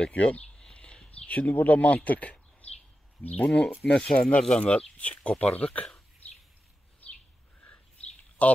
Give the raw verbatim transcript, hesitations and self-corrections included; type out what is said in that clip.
Gerekiyor. Şimdi burada mantık. Bunu mesela nereden kopardık?